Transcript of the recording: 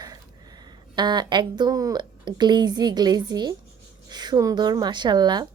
একদম glazy glazy, সুন্দর মাশাল্লাহ।